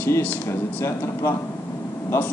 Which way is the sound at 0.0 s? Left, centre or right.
Left.